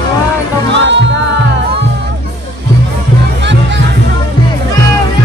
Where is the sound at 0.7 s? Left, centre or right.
Right.